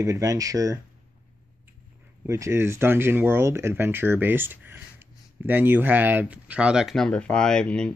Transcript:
Adventure, which is Dungeon World, adventure based. Then you have Trial Deck number 5,